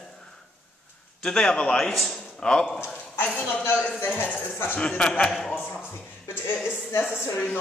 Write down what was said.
Did they have a light? Oh. I do not know if they had such a little lamp or something, but it's necessary.